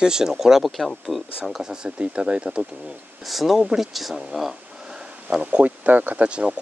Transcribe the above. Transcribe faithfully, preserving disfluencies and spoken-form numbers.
九州のコラボキャンプ参加させていただいた時に、スノーブリッジさんがあのこういった形の。